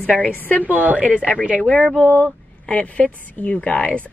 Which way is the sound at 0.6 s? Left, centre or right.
Right.